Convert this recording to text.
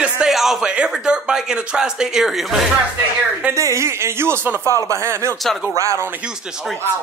Stay off of every dirt bike in the tri-state area, man. Tri-state area. And then you was finna follow behind him, try to go ride on the Houston streets.